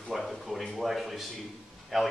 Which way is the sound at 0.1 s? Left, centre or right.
Centre.